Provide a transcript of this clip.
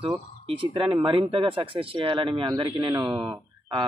ఈ చిత్రాన్ని మరింతగా సక్సెస్ చేయాలని మీ అందరికీ నేను.